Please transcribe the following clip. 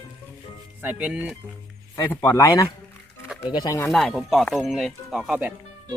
ใส่เป็น ไฟสปอตไลท์นะ เออก็ใช้งานได้ ผมต่อตรงเลย ต่อเข้าแบตดู